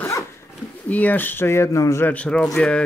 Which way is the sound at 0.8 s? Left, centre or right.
Centre.